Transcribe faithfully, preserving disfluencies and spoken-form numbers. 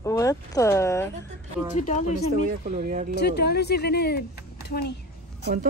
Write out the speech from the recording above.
What the? Two dollars. Con este voy a colorearlo. Two dollars y viene twenty. ¿Cuánto?